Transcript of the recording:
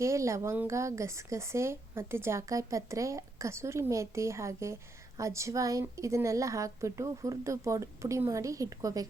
ಲವಂಗ, ಗಸಗಸೆ ಮತ್ತು ಜಾಕಾಯಿ ಪತ್ರೆ, ಕಸೂರಿ ಮೇಥಿ ಹಾಗೆ ಅಜ್ವೈನ್ ಇದನ್ನೆಲ್ಲ ಹಾಕಿಬಿಟ್ಟು ಹುರಿದು ಪುಡಿ ಮಾಡಿ ಇಟ್ಕೋಬೇಕು.